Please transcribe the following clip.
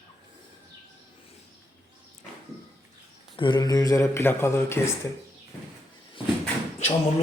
Görüldüğü üzere plakalığı kestim. Çamurlu.